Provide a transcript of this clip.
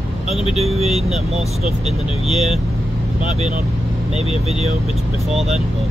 I'm going to be doing more stuff in the new year. Might be an odd, maybe a video before then, but